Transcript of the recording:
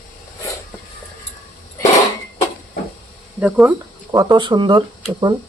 দেখুন কত সুন্দর, দেখুন।